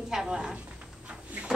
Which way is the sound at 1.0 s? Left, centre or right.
Right.